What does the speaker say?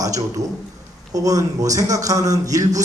마저도 혹은 뭐 생각하는 일부.